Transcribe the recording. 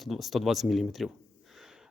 120 мм.